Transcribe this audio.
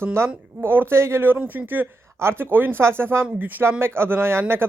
Ortaya geliyorum çünkü artık oyun felsefem güçlenmek adına, yani ne kadar